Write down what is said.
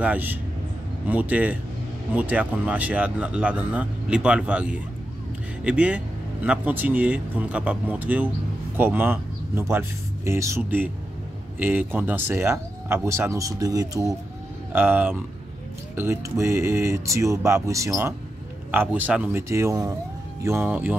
Motè a konn mache a ladann nan, li pral varye. Ebyen, n ap kontinye pou nou kapab montre w kòman nou pral soude kondansè a. Apre sa, nou soude retou tiyo ba presyon an. Apre sa, nou mete yon.